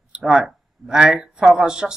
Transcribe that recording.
Rồi, đây, for construction.